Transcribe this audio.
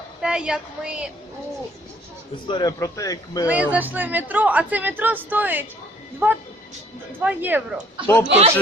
Те, як ми у Історія про те, як ми. Ми зайшли в метро, а це метро стоїть 2 євро. Тобто.